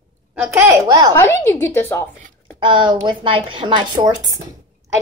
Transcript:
Okay, well. How did you get this off? With my shorts.